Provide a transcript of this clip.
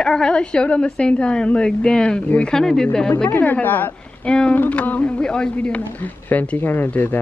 Our highlights showed on the same time. Like, damn, we kind of did that. Look at our highlight. And we always be doing that. Fenty kind of did that.